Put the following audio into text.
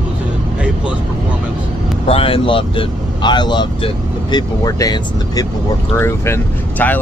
It was an A-plus performance. Brian loved it. I loved it. The people were dancing. The people were grooving. Tyler.